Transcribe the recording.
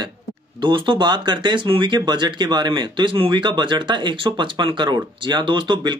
दोस्तों बात करते हैं इस मूवी के बजट के बारे में। तो इस मूवी का बजट था 155 करोड़। जी हाँ दोस्तों, बिल्कुल।